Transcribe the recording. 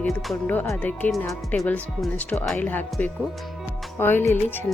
ತೆಗೆದುಕೊಂಡು ಅದಕ್ಕೆ 4 ಟೇಬಲ್ ಸ್ಪೂನಷ್ಟು ಆಯಿಲ್ ಹಾಕಬೇಕು. ಆಯಿಲ್ ಇಲ್ಲಿ.